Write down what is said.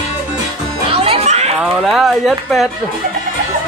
เอาแล้วไอ้เย็ดเป็ด